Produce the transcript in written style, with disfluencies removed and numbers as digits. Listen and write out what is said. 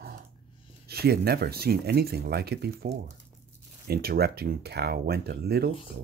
She had never seen anything like it before. Interrupting Cow went a little.